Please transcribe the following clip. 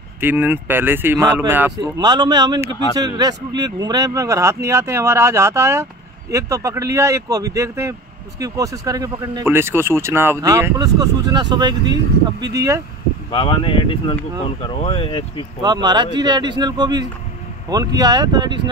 3 दिन पहले से ही मालूम है आपको? मालूम है, हम इनके पीछे रेस्क्यू के लिए घूम रहे हैं, मगर हाथ नहीं आते हैं। हमारा आज हाथ आया, एक तो पकड़ लिया, एक को अभी देखते हैं, उसकी कोशिश करेंगे पकड़ने की। पुलिस को सूचना अब दी है? पुलिस को सूचना सुबह की दी, अब भी दी है। बाबा ने एडिशनल को फोन करो, एसपी फोन। महाराज जी ने एडिशनल को भी फोन किया है, तो एडिशनल।